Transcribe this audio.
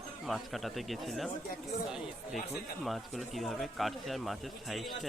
মাছ কাটাতে গেছিলাম। দেখুন মাছগুলো কিভাবে কাটছে আর মাছের সাইজটা।